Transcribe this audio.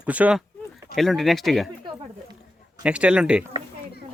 ಖುಷು, ಎಲ್ಲುಂಟಿ next ಈಗ? Next ಎಲ್ಲುಂಟಿ?